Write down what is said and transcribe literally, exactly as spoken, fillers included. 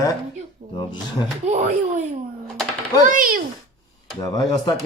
Dobrze. Oj, oj, oj. Oj. Dawaj, ostatnie.